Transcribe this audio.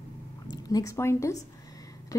Next point is